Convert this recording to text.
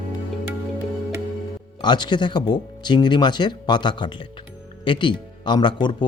আজকে দেখাবো চিংড়ি মাছের পাতা কাটলেট। এটি আমরা করব।